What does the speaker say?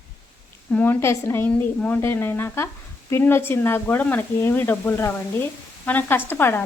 Monetisation అయింది. Monetisation అయినాక pin వచ్చిన దాకా కూడా మనకి ఏమీ డబ్బులు రావండి. మనం కష్టపడాలి.